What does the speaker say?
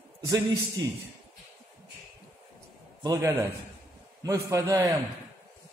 Заместить благодать. Мы впадаем